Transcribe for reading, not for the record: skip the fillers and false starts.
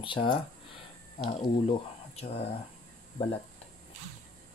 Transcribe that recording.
Sa ulo at saka balat.